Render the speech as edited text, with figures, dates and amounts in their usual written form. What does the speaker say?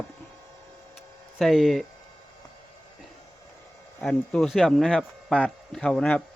ใส่ อันตัวเสื่อมนะครับ ปาดเข่านะครับ